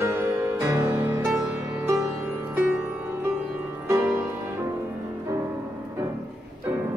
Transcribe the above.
(no speech)